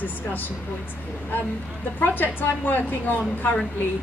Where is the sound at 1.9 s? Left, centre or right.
Left.